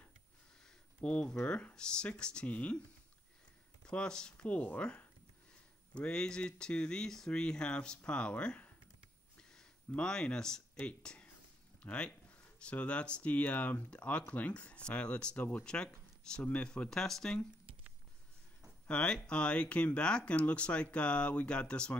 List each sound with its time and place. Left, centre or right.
1.0 s speech: centre
3.9 s speech: centre
16.6 s speech: centre
18.9 s speech: centre